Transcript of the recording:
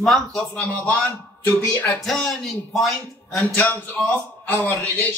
Month of Ramadan to be a turning point in terms of our relationship.